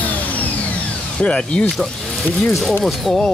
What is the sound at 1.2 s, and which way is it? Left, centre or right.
Speech, left.